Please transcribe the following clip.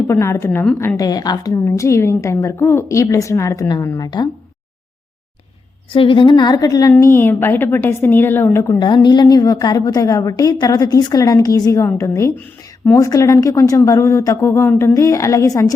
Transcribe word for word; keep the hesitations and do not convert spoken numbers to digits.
ఇప్పుడు నాటుతున్నాం. అంటే ఆఫ్టర్నూన్ నుంచి ఈవినింగ్ టైం వరకు ఈ ప్లేస్లో నాటుతున్నాం అనమాట. సో ఈ విధంగా నారకట్టలన్నీ బయట పెట్టేస్తే నీళ్ళలో ఉండకుండా నీళ్ళన్నీ కారిపోతాయి కాబట్టి తర్వాత తీసుకెళ్ళడానికి ఈజీగా ఉంటుంది. మోసుకెళ్ళడానికి కొంచెం బరువు తక్కువగా ఉంటుంది. అలాగే సంచి.